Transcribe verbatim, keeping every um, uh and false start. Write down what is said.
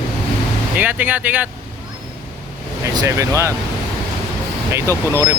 Ingat, ingat, ingat. nine seven one. Eh, ito, puno rin.